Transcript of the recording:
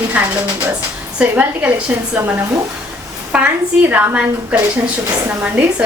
Handloom weavers. So ఇవాళ కలెక్షన్స్లో మనము fancy raw mango collections చూపిస్తున్నామండి. So